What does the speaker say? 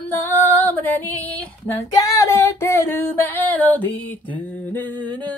の胸に流れてるメロディー、トゥルル。